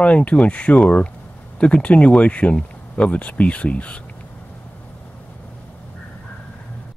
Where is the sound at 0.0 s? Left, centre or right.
Centre.